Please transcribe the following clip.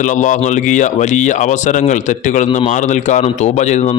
അള്ളാഹു നൽകിയ വലിയ അവസരങ്ങൾ തെറ്റുകളിൽ നിന്ന് മാറി നിൽക്കാനും തൗബ ചെയ്ത്.